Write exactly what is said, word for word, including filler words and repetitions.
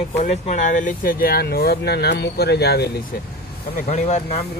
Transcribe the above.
College પણ આવેલી છે, જે આ નવાબના નામ ઉપર જ આવેલી છે. તમે ઘણીવાર નામ.